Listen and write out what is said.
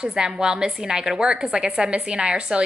Them while Missy and I go to work, because like I said, Missy and I are still